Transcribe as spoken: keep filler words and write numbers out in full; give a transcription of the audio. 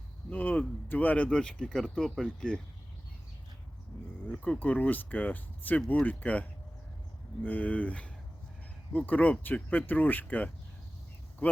Ну, два рядочки картопельки, кукурузка, цибулька, е, укропчик, петрушка.